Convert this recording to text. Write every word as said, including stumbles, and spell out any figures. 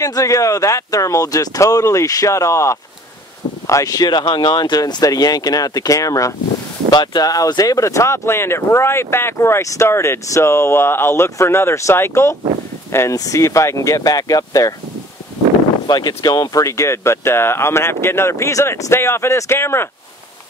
Seconds ago, that thermal just totally shut off. I should have hung on to it instead of yanking out the camera. But uh, I was able to top land it right back where I started. So uh, I'll look for another cycle and see if I can get back up there. Looks like it's going pretty good, but uh, I'm gonna have to get another piece of it. Stay off of this camera.